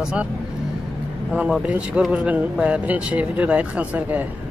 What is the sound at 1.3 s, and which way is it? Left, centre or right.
Speech, centre.